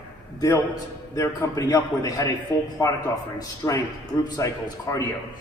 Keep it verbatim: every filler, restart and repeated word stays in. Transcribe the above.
built their company up where they had a full product offering, strength, group cycles, cardio.